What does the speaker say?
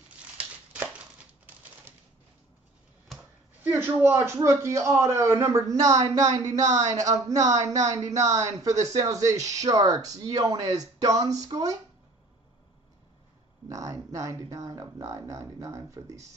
Future Watch rookie auto number 999 of 999 for the San Jose Sharks, Joonas Donskoi. 999 of 999 for the